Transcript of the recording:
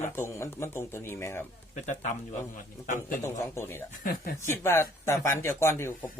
มันตรงตัวนี้ไหมครับ เป็นตะตำอยู่อะงวดนี้ มันตรง ตำตึง มันตรงสองตัวนี่แหละ คิดว่าตาฟันเดียวก้อนที่